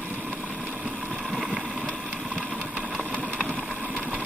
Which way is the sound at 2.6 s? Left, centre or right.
Right.